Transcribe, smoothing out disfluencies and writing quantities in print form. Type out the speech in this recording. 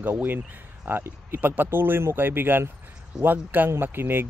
Gawin. Ipagpatuloy mo, kaibigan, huwag kang makinig.